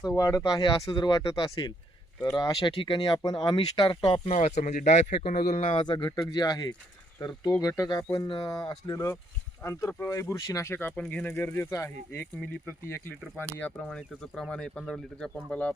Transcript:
वाढत आहे असं जर वाटत असेल तर अशा ठिकाणी आपण अमिस्टार टॉप नावाचं म्हणजे डायफेकोनाझोल नावाचा घटक जे आहे तर तो घटक आपण असलेलं आंतरप्रवाही बुरशीनाशक आपण घेणं गरजेचं आहे. 1 मिली प्रति 1 लिटर पाणी याप्रमाणे त्याचं प्रमाण आहे. 15 लिटरच्या पंपाला.